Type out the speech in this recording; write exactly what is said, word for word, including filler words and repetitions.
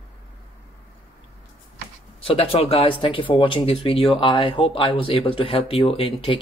So that's all guys, thank you for watching this video. I hope I was able to help you in taking